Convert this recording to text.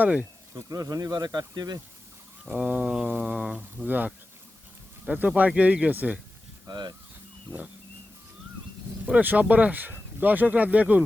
শুক্র শনিবারে কাটতে হবে। ও যাক, তা তো পাইকেই গেছে। হ্যাঁ। ওরে সব দর্শকরা দেখুন।